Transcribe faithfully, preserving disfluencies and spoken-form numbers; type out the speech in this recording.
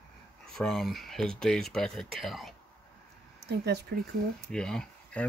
From his days back at Cal. I think that's pretty cool. Yeah. Aaron.